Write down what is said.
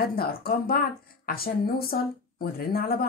خدنا أرقام بعض عشان نوصل ونرن على بعض.